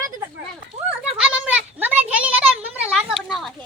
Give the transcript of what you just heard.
આ મમરા મમરા ઠેલી લેતા, મમરા લાડવા બનાવવા છે.